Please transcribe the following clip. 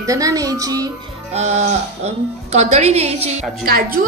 ବେଦନା ନେଇଛି, କଦଳୀ ନେଇଛି, କାଜୁ।